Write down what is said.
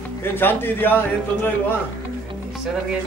ಏನ್ ಶಾಂತಿ ಇದೆಯಾ? ಏನ್ ತೊಂದರೆ ಇಲ್ವಾ?